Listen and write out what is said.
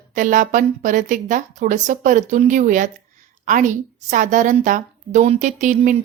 त्याला आपण परत एकदा थोडंसं परतून घेऊयात आणि साधारणतः 2 ते 3 मिनिटं.